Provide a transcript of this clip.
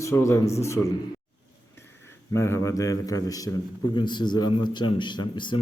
Sorularınızı sorun. Merhaba değerli kardeşlerim. Bugün sizlere anlatacağım işlem isim